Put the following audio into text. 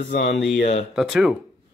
This is on the 2.